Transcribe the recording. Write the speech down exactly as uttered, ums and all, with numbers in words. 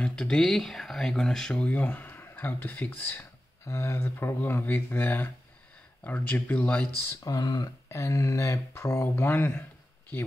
Today I'm gonna show you how to fix uh, the problem with the R G B lights on N Pro one.